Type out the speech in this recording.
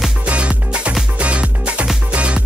(no speech)